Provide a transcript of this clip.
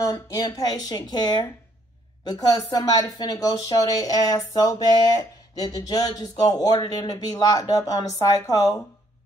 Inpatient care because somebody finna go show their ass so bad that the judge is gonna order them to be locked up on a psycho.